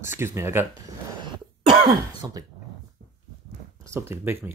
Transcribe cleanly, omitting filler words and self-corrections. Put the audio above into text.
Excuse me, I got something making me.